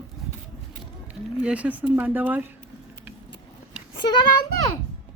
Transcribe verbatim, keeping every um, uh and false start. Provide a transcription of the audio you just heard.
Yaşasın, bende var. Sıra bende.